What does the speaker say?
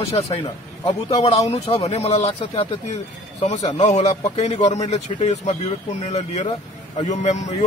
समस्या छैन। अब उताबाट आउनु छ भने मलाई लाग्छ त्यहाँ त्यति समस्या नहोला। पक्कै नै गभर्मेन्टले छिटै यसमा विवेकपूर्ण निर्णय लिएर यो।